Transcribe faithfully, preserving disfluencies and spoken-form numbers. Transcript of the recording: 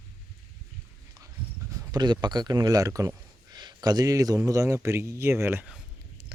அப்புறம் இதை பக்கக்கண்களை அறுக்கணும். கதிரியில் இது ஒன்று தாங்க பெரிய வேலை.